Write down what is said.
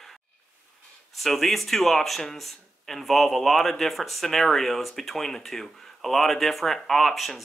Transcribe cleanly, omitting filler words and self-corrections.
So these two options involve a lot of different scenarios between the two, a lot of different options.